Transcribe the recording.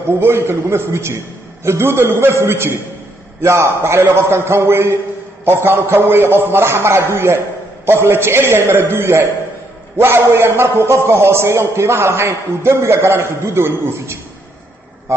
Cuquubooyinka laguma fuli jirin, xuduudda laguma fuli jirin. Yaa waxaa la leeyahay qofkan kan weeye, qofkaanu kan weeye, qof madaxa mar hadduu yahay, qof la jecel yahay mar hadduu yahay. Waxa weeyaan markuu qofka hooseeyon qiimaha lahayn uu dembiga galana xuduudda waa lagu oofi jiray.